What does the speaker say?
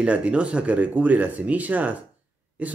Gelatinosa que recubre las semillas es